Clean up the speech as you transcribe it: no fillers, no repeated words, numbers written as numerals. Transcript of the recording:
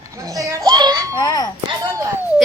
ಹಾ.